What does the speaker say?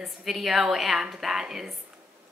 This video, and that is